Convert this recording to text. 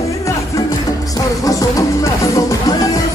Sarhoş olun, məst olun.